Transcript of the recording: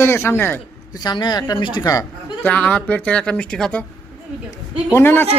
সামনে আয়, তুই সামনে আয়, একটা মিষ্টি খা। তুই আমার পেট থেকে একটা মিষ্টি খা তো। কোনে না।